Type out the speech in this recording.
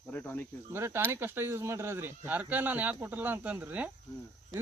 ಬರೀ tonic use. ಬರೀ tonic ಅಷ್ಟೇ ಯೂಸ್ ಮಾಡಿರೋದ್ರಿ. ಅರ್ಕ ನಾನು ಯಾಕೆ ಕೊಟ್ಟಿಲ್ಲ ಅಂತಂದ್ರಿ.